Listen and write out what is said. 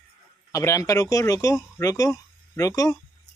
अब रैंप पे रोको रोको रोको रोको।